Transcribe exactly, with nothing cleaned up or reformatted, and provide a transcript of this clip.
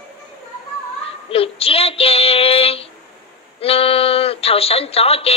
Lử chia chê nư thầu sân gió chê.